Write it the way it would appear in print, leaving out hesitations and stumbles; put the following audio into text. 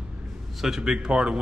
Such a big part of